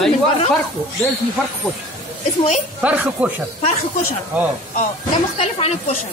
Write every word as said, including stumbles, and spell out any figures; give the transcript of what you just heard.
أيوه فرخة ده اسمه فرخ كشري. اسمه إيه؟ فرخ كشري. فرخ كشري. آه آه ده مختلف عن الكشري.